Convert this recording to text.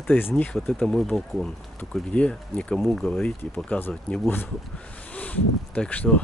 Это из них вот это мой балкон. Только где, никому говорить и показывать не буду. Так что.